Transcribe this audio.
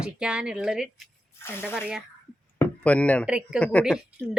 സൂക്ഷിക്കാനുള്ളൊരു എന്താ പറയാ പൊന്നാണ്. ട്രിക്കും കൂടി ഉണ്ട്.